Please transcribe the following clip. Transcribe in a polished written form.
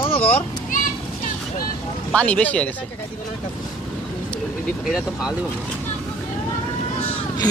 পানি বেশি হয়ে গেছে। এটা তো ভালো।